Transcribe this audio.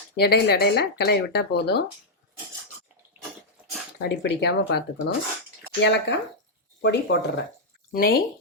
இடையில இடையில கிளறி விட்டால் போதும். அடி பிடிக்காமல் பார்த்துக்கணும். ஏலக்காய் பொடி போட்டுடுறேன். நெய்.